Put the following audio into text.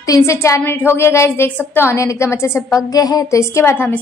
3 से 4 मिनट हो गया गाइस, देख सकते हो ऑनियन एकदम अच्छे से पक गया है। तो इसके बाद हम